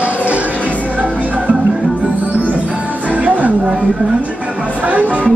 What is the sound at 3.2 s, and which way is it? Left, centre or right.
Music, right.